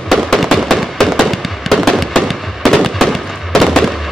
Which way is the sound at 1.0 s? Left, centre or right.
Centre.